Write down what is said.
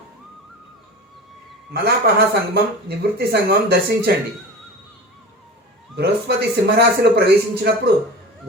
మలాపహ సంగమం, నివృత్తి సంగమం దర్శించండి. బృహస్పతి సింహరాశిలో ప్రవేశించినప్పుడు.